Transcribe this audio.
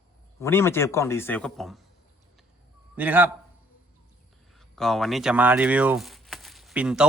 วันนี้มาเจอกล้องดีเซลครับผม นี่นะครับ ก็วันนี้จะมารีวิว ปิ่นโต